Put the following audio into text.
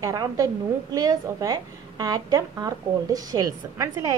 Around the nucleus of a atom are called shells. മനസ്സിലായി?